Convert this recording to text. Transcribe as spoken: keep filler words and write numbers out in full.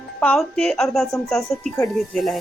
पाव ते अर्धा चमचा असं तिखट घेतलेलं आहे.